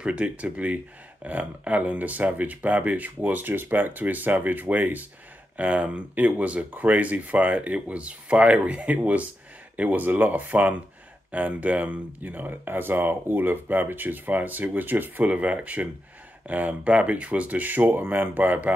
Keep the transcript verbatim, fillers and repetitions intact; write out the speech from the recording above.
Predictably, um, Alen the Savage Babic was just back to his savage ways. Um, it was a crazy fight. It was fiery. It was it was a lot of fun. And, um, you know, as are all of Babic's fights, it was just full of action. Um, Babic was the shorter man by about